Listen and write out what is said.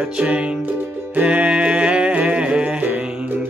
Chained.